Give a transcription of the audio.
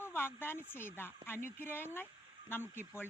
വാഗ്ദാനം ചെയ്ത അനുഗ്രഹങ്ങൾ നമുക്കിപ്പോൾ.